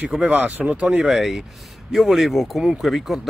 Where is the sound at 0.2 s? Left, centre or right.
Right.